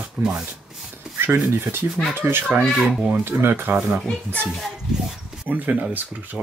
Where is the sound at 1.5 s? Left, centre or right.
Right.